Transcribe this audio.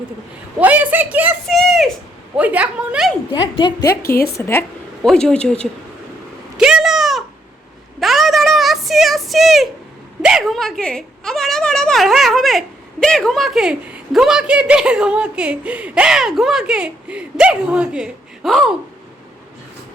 ওই এসে কে এসছিস? ওই দেখ মনে, দেখ দেখ দেখ কে এসছে, দেখ ওই যে ওই যে ওই যে কে এলো? দাঁড়াও দাঁড়াও, আসছি আসছি। দে ঘুমাকে, আবার আবার আবার, হ্যাঁ হবে, দে ঘুমাকে, ঘুমাকে দে ঘুমাকে, হ্যাঁ ঘুমাকে দে ঘুমাকে, হ্যাঁ।